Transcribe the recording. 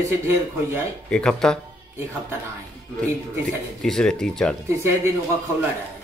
से ढेर खो जाए। एक हफ्ता? एक हफ्ता ना आए, तीसरे दिन। तीसरे 3-4 दिन। तीसरे दिन ओका खौला डाले।